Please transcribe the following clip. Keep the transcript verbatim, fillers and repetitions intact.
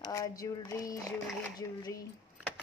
Jewellery jewellery jewellery.